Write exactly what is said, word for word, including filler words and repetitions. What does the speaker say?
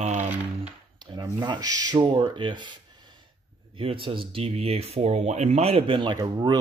Um, and I'm not sure if here it says D B A four oh one. It might have been like a really